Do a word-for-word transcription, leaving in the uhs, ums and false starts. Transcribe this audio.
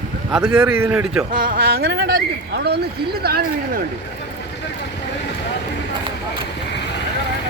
അത് കയറി ഇതിനെ ഇടിച്ചോ? ആ ആ, അങ്ങനെ കണ്ടായിരിക്കും. അവിടെ വന്ന് ചില്ല് താഴെ വീഴുന്ന കണ്ടു.